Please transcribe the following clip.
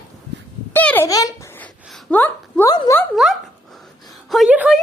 Dererin. Lan lan lan lan. Hayır hayır.